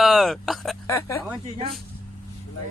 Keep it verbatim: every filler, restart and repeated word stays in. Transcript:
Cảm ơn chị nhá.